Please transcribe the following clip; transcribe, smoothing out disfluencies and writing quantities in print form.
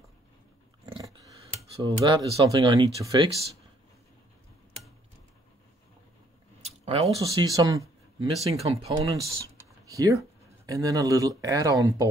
So that is something I need to fix. I also see some missing components here, and then a little add-on board.